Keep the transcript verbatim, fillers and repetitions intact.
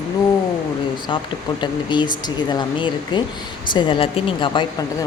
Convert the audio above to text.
அவ்வளோ ஒரு சாப்பிட்டு போட்ட அந்த வேஸ்ட்டு இதெல்லாமே இருக்குது. ஸோ இதெல்லாத்தையும் நீங்கள் அவாய்ட் பண்ணுறது.